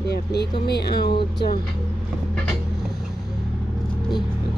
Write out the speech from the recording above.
แบบนี้ก็ไม่เอาจ้ะ นี่